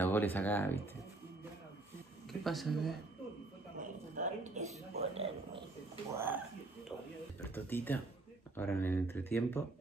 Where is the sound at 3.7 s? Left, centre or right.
Right.